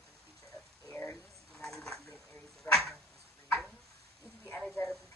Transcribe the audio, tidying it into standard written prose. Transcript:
For the future of Aries. You do not need to be an Aries to resonate this reading. You can be energetically